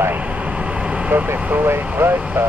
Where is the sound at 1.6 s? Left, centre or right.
Right.